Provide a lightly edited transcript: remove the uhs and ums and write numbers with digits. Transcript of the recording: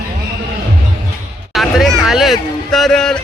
यात्रेत आले तर.